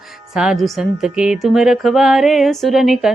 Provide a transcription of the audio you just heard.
साधु संत के तुम रखवारे, असुर.